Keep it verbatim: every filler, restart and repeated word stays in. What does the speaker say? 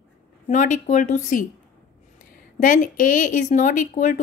not equal to C, then A is not equal to.